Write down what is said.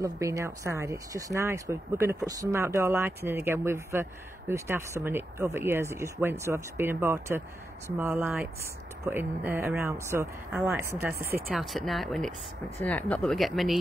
Love being outside. It's just nice. We're going to put some outdoor lighting in again. We used to have some, and over the years it just went, so I've just been and bought some more lights to put in around. So I like sometimes to sit out at night when it's night. Not that we get many.